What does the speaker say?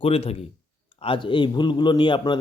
করে থাকি। আজ এই ভুলগুলো নিয়ে আপনাদের।